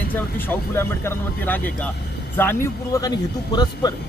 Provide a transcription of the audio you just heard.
यांच्यावरती शाहू फुले आंबेडकरांवरती राग आहे का? जाणीवपूर्वक आणि हेतू परस्पर.